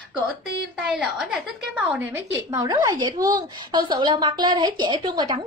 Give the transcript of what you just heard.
Cổ tim tay lỡ nè, thích cái màu này mấy chị, màu rất là dễ thương. Thật sự là mặc lên thấy trẻ trung và trắng.